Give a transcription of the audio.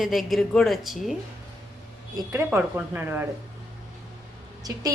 దగ్గరికి కూడా వచ్చి ఇక్కడే పడుకుంటున్నాడు వాడు. చిట్టి.